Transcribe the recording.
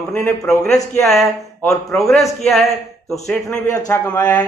Company ने progress किया है और प्रोग्रेस किया है तो सेठ ने भी अच्छा कमाया है।